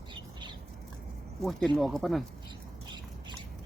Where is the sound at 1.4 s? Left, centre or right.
Centre.